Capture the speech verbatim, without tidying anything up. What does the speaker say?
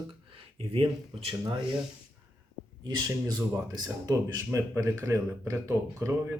І він починає ішемізуватися. Тобі ж ми перекрили приток крові.